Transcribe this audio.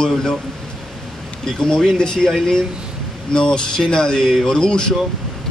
Pueblo, que como bien decía Ailín, nos llena de orgullo.